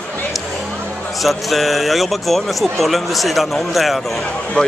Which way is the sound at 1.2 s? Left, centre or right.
Centre.